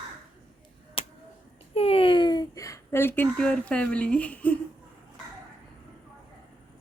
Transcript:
Welcome to our family.